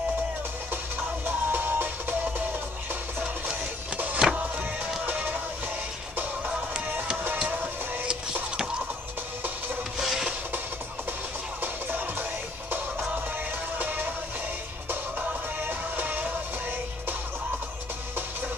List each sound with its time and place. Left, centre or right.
1.2 s music: right
4.0 s music: right
9.9 s music: centre
11.6 s music: right
13.7 s music: right
15.1 s music: right